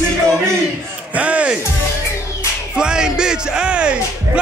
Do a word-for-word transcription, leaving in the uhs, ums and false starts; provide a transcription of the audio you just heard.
Hey, flame bitch, hey.